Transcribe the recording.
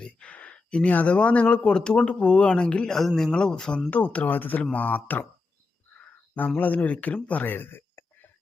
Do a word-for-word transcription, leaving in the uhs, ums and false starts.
ഇനി അഥവാ നിങ്ങൾ കൊടുത്തുകൊണ്ട് പോവുകയാണെങ്കിൽ അത് നിങ്ങളെ സ്വന്തം ഉത്തരവാദിത്തത്തിൽ മാത്രം, നമ്മളതിനൊരിക്കലും പറയരുത്.